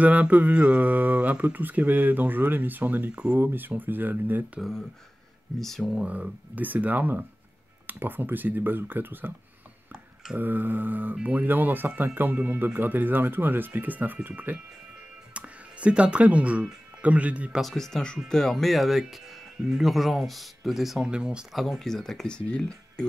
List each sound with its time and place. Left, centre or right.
0.0 s speech: centre
4.6 s speech: centre
5.9 s speech: centre
10.3 s speech: right
17.6 s speech: centre
21.5 s speech: centre